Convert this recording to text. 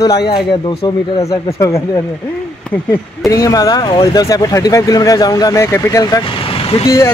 तो आगे आ गया 200 मीटर ऐसा कुछ होगा। हमारा और इधर से आपको 35 किलोमीटर जाऊंगा मैं कैपिटल तक, क्योंकि।